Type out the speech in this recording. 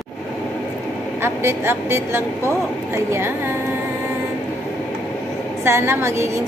Update, update lang po. Ayan. Sana magiging